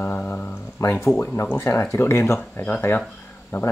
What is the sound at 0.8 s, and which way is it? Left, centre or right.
Speech, left.